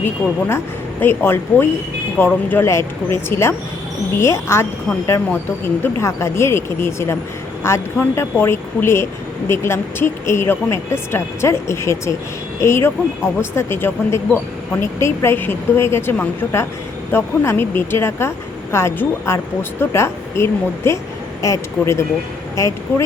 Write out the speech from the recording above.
করব না, তাই অল্পই গরম জল অ্যাড করেছিলাম। দিয়ে আধ ঘন্টার মতো কিন্তু ঢাকা দিয়ে রেখে দিয়েছিলাম। আধ ঘন্টা পরে খুলে দেখলাম ঠিক এই রকম একটা স্ট্রাকচার এসেছে। এই রকম অবস্থাতে যখন দেখব অনেকটাই প্রায় সেদ্ধ হয়ে গেছে মাংসটা, তখন আমি বেটে রাখা কাজু আর পোস্তটা এর মধ্যে অ্যাড করে দেবো। অ্যাড করে।